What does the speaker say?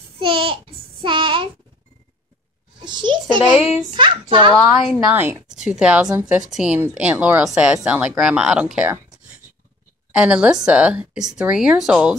Says Today's July 9th, 2015. Aunt Laura will say I sound like Grandma. I don't care. And Alyssa is 3 years old.